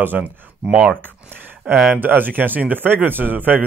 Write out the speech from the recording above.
mark. And as you can see in the fragrances